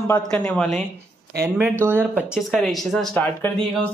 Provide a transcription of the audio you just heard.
हम बात करने वाले हैं एनमेट 2025 का रजिस्ट्रेशन स्टार्ट कर दिएगा।